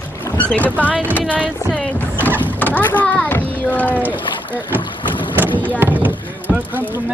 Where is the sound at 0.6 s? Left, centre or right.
Centre.